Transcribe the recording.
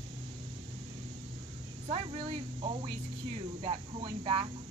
So I really always cue that pulling back.